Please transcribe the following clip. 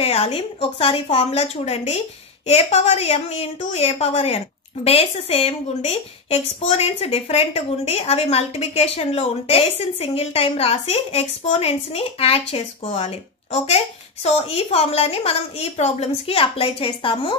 చేయాలి. ఒకసారి ఫార్ములా చూడండి. A power m into a power n, base same Gundi exponents different గుండి అవి మల్టిప్లికేషన్లో ఉంటే base single time రాసి ఎక్స్పోనెంట్స్ని యాడ్ చేసుకోవాలి. ఓకే, సో ఈ ఫార్ములాని మనం ఈ ప్రాబ్లమ్స్కి అప్లై చేస్తాము.